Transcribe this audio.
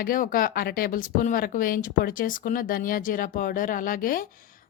అలాగే ఒక అర టేబుల్ స్పూన్ వరకు వేయించి పొడి చేసుకున్న ధనియా జీరా పౌడర్, అలాగే